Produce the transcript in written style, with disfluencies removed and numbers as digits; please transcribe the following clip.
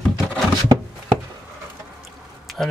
And